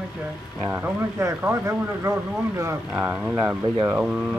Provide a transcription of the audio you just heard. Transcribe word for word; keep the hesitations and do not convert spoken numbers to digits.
À. Không nó chè có thì không được rồi uống được. À, nên là bây giờ ông.